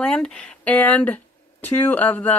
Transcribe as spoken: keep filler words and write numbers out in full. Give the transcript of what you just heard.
Land, and two of the